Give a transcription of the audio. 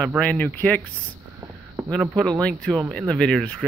My brand new kicks. I'm going to put a link to them in the video description.